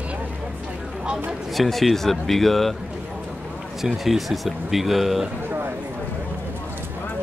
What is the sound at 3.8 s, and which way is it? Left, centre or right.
Speech, centre.